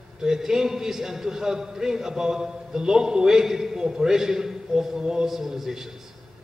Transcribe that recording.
To attain peace and to help bring about the long-awaited cooperation of the world's civilizations.